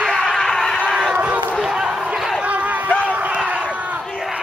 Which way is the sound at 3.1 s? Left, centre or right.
Right.